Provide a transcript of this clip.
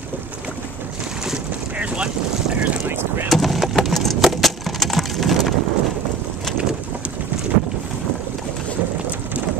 There's one. There's a nice crab.